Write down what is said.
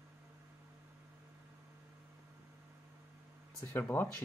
Циферблат.